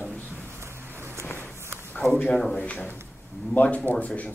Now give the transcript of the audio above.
Cogeneration, much more efficient.